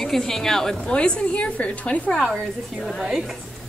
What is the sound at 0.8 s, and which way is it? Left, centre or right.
A woman's voice, left.